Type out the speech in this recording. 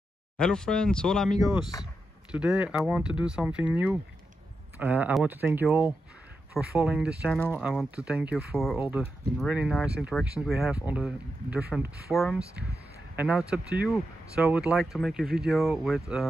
Hello friends, hola amigos. Today I want to do something new. I want to thank you all for following this channel. I want to thank you for all the really nice interactions we have on the different forums. And now it's up to you. So I would like to make a video with